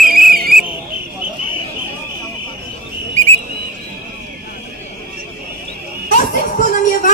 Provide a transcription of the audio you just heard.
Osim što nam je